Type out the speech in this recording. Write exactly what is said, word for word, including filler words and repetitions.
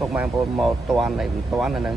ពុកម៉ែបងប្អូនមកទាន់ហើយមិនទាន់អាហ្នឹង។